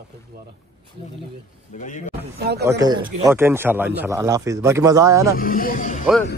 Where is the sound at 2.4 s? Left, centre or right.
Right.